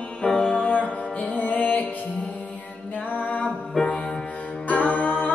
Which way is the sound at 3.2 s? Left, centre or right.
Left.